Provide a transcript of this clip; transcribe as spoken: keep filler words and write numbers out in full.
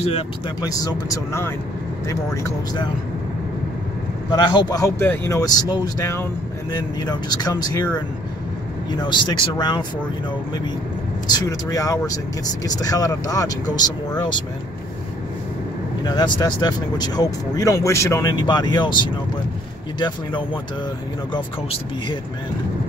That, that place is open till nine. They've already closed down. But I hope I hope that, you know, it slows down and then, you know, just comes here and, you know, sticks around for, you know, maybe two to three hours and gets gets the hell out of Dodge and goes somewhere else, man. You know, that's that's definitely what you hope for. You don't wish it on anybody else, you know, but you definitely don't want the, you know, Gulf Coast to be hit, man.